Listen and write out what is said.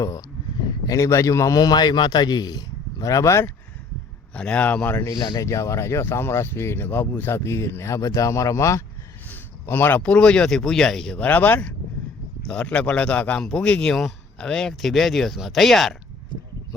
એની બાજુમાં મોમાઈ માતાજી, બરાબર. અને આ અમારા નીલા નેજાવાળા જો સામરાસપીર ને બાબુ પીર ને આ બધા અમારામાં અમારા પૂર્વજોથી પૂજાય છે, બરાબર. તો એટલે ભલે તો આ કામ પૂગી ગયું. હવે 1થી 2 દિવસમાં તૈયાર.